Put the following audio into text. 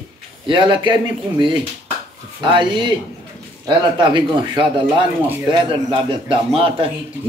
E ela quer me comer. Aí ela estava enganchada lá numa pedra, lá dentro da mata.